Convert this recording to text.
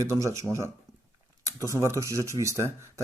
Jedną rzecz może. To są wartości rzeczywiste.